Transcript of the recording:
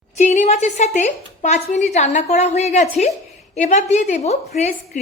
চিংড়ি মাছের সাথে 5 মিনিট রান্না করা হয়ে গেছে। এবার দিয়ে দেব ফ্রেশ।